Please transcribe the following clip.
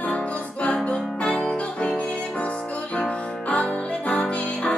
Al tuo sguardo tengo i miei muscoli allenati.